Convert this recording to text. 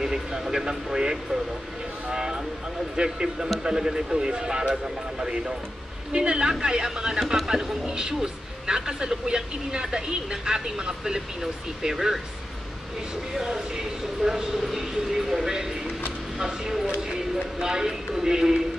Na magandang proyekto, no? Ang objective naman talaga nito is para sa mga marino. Tinalakay ang mga napapanahong issues na kasalukuyang idinadaing ng ating mga Filipino seafarers. Is PRC supposed to issue already a COC complying to the